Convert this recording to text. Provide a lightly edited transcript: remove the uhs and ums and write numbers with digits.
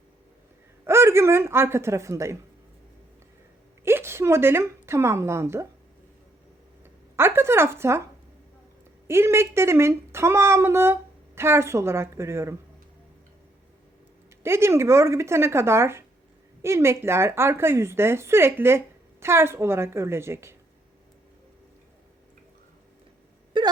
Örgümün arka tarafındayım. İlk modelim tamamlandı. Arka tarafta ilmeklerimin tamamını ters olarak örüyorum. Dediğim gibi örgü bitene kadar ilmekler arka yüzde sürekli ters olarak örülecek.